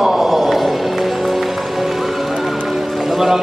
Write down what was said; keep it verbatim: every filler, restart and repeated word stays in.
Número.